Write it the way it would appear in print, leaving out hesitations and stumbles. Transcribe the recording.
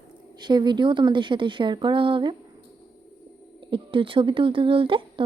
সে video তোমাদের সাথে share করা হবে। একটু ছবি তুলতে তুলতে।